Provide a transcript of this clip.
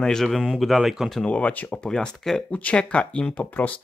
Żebym mógł dalej kontynuować opowiastkę, ucieka im po prostu.